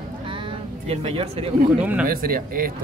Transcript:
Ah. Y el mayor sería como columna. El mayor sería esto.